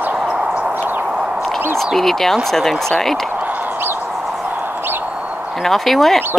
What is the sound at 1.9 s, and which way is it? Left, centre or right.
Speech, centre.